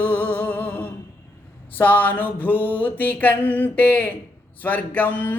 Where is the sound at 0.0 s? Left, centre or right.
Left.